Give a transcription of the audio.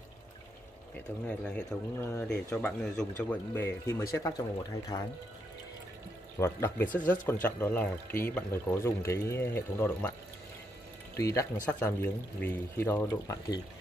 Hệ thống này là hệ thống để cho bạn dùng cho bệnh bể khi mới set up trong vòng 1-2 tháng. Và đặc biệt rất rất quan trọng đó là cái bạn phải có dùng cái hệ thống đo độ mặn. Tuy đắt nó sắt ra miếng, vì khi đo độ mặn thì